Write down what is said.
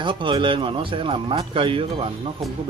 Hấp hơi lên mà nó sẽ làm mát cây đó các bạn, nó không có.